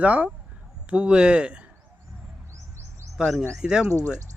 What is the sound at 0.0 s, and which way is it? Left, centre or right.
Speech, centre.